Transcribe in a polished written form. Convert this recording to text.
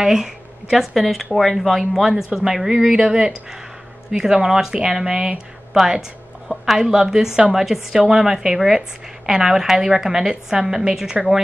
I just finished Orange Volume 1. This was my reread of it because I want to watch the anime, but I love this so much. It's still one of my favorites, and I would highly recommend it. Some major trigger warnings.